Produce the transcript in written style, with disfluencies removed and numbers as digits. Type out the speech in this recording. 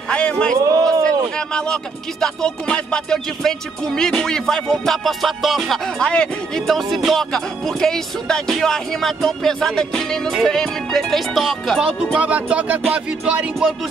Aê, mas você não é maloca, quis dar toco, mas bateu de frente comigo e vai voltar pra sua toca. Aê, então se toca, porque isso daqui, ó, a rima é tão pesada que nem no seu MP3 toca. Volto com a batoca, com a vitória, enquanto